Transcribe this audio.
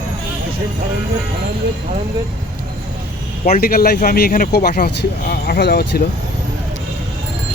Political লাইফে আমি এখানে খুব আসা যাওয়া ছিল।